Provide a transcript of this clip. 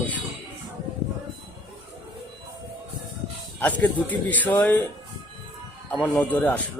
আজকে দুটি বিষয় আমার নজরে আসলো।